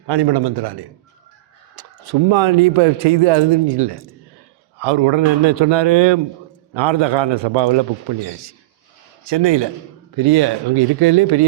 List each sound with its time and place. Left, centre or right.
0.1 s a man's voice: right
9.2 s a man's voice: right